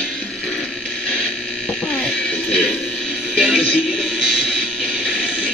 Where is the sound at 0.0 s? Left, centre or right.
Centre.